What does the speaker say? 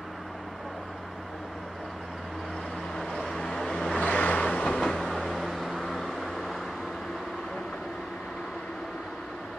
(no speech)